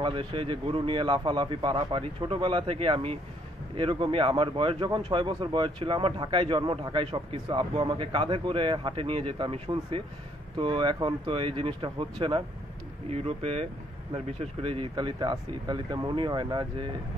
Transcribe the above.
বাংলাদেশে যে গরু নিয়ে লাফালাফি পারাপারি, ছোটবেলা থেকে আমি এরকমই। আমার বয়স যখন 6 বছর বয়স ছিল, আমার ঢাকায় জন্ম, ঢাকায় সব কিছু। আব্বু আমাকে কাঁধে করে হাটে নিয়ে যেত, আমি শুনছি। তো এখন তো এই জিনিসটা হচ্ছে না ইউরোপে, আপনার বিশেষ করে এই যে ইতালিতে আসি, ইতালিতে মনে হয় না যে।